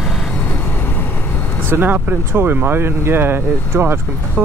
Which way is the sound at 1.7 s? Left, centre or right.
Right.